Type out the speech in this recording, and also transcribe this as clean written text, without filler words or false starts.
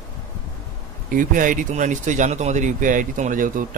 UPI ID তোমরা নিশ্চয়ই জানো, তোমাদের ইউপিআই আইডি তোমরা যেহেতু।